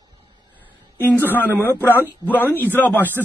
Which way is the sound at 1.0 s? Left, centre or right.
Left.